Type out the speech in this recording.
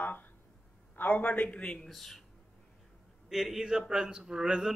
aromatic rings, there is a presence of